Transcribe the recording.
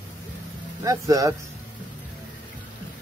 That sucks.